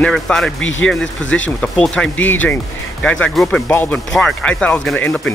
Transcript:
Never thought I'd be here in this position with a full-time DJing. Guys, I grew up in Baldwin Park. I thought I was gonna end up in